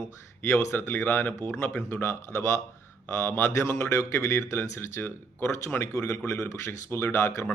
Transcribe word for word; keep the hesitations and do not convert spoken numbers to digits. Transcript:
ഈ അവസരത്തിൽ ഇറാന് പൂർണ്ണ പിന്തുണ, അഥവാ ആ, മാധ്യമങ്ങളുടെയൊക്കെ വിലയിരുത്തലനുസരിച്ച് കുറച്ച് മണിക്കൂറുകൾക്കുള്ളിൽ ഒരു പക്ഷേ ഹിസ്ബുള്ളയുടെ ആക്രമണം.